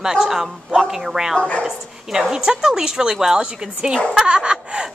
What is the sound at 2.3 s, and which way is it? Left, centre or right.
A woman's voice, centre.